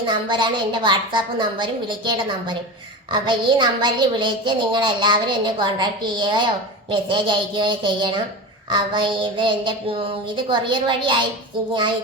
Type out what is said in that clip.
നമ്പറാണ് എന്റെ വാട്സാപ്പ് നമ്പരും വിളിക്കേണ്ട നമ്പരും. അപ്പം ഈ നമ്പറിൽ വിളിച്ച് നിങ്ങളെല്ലാവരും എന്നെ കോൺടാക്ട് ചെയ്യുകയോ മെസ്സേജ് അയക്കുകയോ ചെയ്യണം. അപ്പം ഇത് കൊറിയർ വഴി.